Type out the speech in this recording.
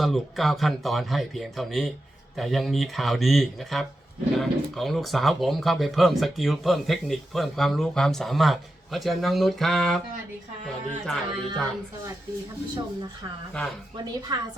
รุป 9 ขั้นตอนให้เพียงเท่านี้ แต่ยังมีข่าวดีนะครับนะของลูกสาวผมเข้าไปเพิ่ม skill เพิ่มเทคนิคเพิ่มความรู้ความสามารถขอเชิญน้องนุชครับ สวัสดีค่ะ สวัสดีจ้าสวัสดีจ้า รย์สวัสดีท่านผู้ชมนะคะ อ่า วันนี้พา